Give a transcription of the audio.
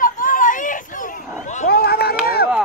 Boa, Manuel!